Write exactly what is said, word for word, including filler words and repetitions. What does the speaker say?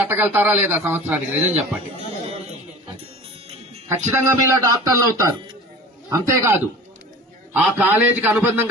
కట్టగలుగుతారా లేదా సంవత్సరానికి? నిజం చెప్పండి. అది. ఖచ్చితంగా మీలో డాక్టర్లు అవుతారు. అంతేకాదు, ఆ కాలేజీకి అనుబంధంగా.